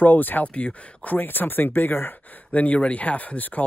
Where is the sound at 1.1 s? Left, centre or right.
Left.